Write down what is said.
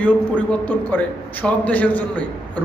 নিয়ম পরিবর্তন করে সব দেশের জন্যই।